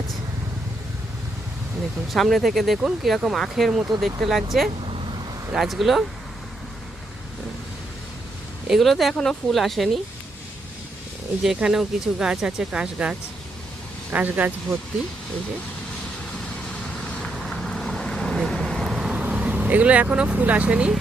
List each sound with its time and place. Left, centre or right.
2.1 s speech: centre
8.6 s speech: centre
11.4 s speech: centre
14.1 s speech: right
16.6 s vehicle: centre
18.9 s vehicle: centre
19.2 s speech: right